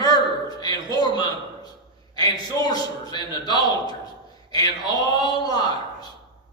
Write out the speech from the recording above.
Murderers and whoremongers and sorcerers and idolaters and all liars.